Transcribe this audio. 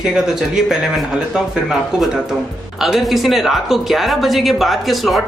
तो चलिए पहले मैं नहा लेता हूँ, फिर मैं आपको बताता हूँ। अगर किसी ने रात को 11 बजे के बाद के स्लॉट